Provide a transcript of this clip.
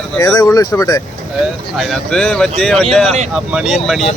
ഏതാ കൂടുതൽ ഇഷ്ടപ്പെട്ടെ? അതിനകത്ത് മറ്റേ മണിയൻ മണിയൻ.